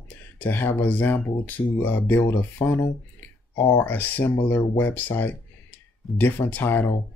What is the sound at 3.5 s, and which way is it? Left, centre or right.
Speech, left.